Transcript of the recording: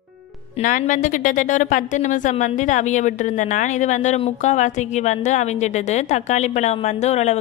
நான் வந்து கிட்டத்தட்ட ஒரு 10 நிமிஷம் வந்து இதை அவிய விட்டுருந்தேன். நான் இது வந்து ஒரு முக்கால்வாசிக்கு வந்து அவிஞ்சிட்டுது. தக்காளி பழம் வந்து ஓரளவு.